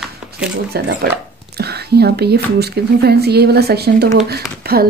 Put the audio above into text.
उसने बहुत ज़्यादा पढ़ा। यहाँ पे ये फ्रूट्स के, तो फ्रेंड्स ये वाला सेक्शन तो वो फल।